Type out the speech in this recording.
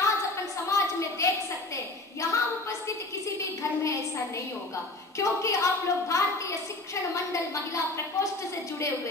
आज अपन समाज में देख सकते हैं, यहाँ उपस्थित किसी भी घर में ऐसा नहीं होगा, क्योंकि आप लोग भारतीय शिक्षण मंडल महिला प्रकोष्ठ से जुड़े हुए।